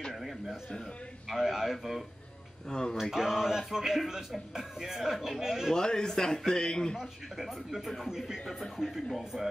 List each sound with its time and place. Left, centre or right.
1.3 s speech: centre
2.7 s a man's voice: centre
3.0 s a sound: centre
4.0 s speech: centre
4.6 s a sound: centre
5.7 s a man's voice: centre
7.0 s speech: centre
8.1 s a sound: centre
8.5 s a man's voice: centre